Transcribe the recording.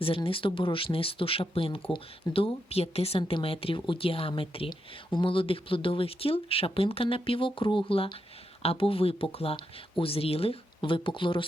Зернисто-борошнисту шапинку до 5 см у діаметрі. У молодих плодових тіл шапинка напівокругла або випукла, у зрілих випукло.